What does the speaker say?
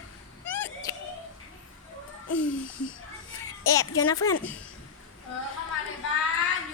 แอบอยู่นะเพื่อน เออเข้ามาในบ้าน